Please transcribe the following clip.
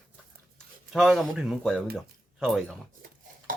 6 વાગ્યામાં ઉઠીને મૂકવા જાવ મિત્રો, 6 વાગ્યામાં.